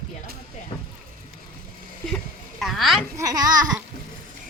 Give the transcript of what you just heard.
ಮತ್ತೆ. ಕಣ.